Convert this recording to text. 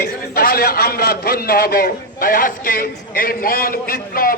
তাহলে আমরা ধন্য হব। তাই আজকে এই মহান বিপ্লব।